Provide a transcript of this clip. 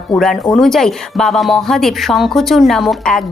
পুরাণ অনুযায়ী বাবা মহাদেব শঙ্খচূড় নামক এক